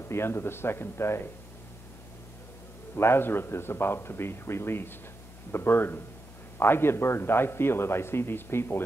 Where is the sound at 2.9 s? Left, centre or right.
Left.